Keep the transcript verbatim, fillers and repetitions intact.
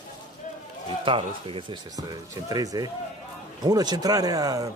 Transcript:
Jitaru se pregătește să centreze. Bună centrarea!